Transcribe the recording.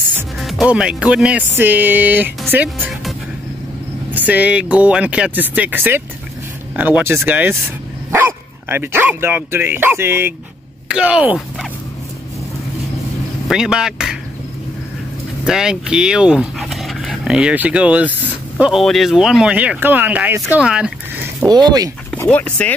Oh my goodness. Say sit. Say go and catch the stick. Sit. And watch this, guys. I be training dog today. Say go. Bring it back. Thank you. And here she goes. Uh-oh, there's one more here. Come on, guys. Come on. Oh, what? Sit.